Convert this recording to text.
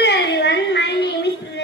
Everyone, my name is.